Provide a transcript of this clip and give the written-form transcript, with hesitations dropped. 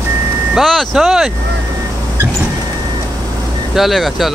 बस ओए चलेगा चलो।